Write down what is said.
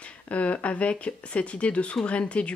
Avec cette idée de souveraineté du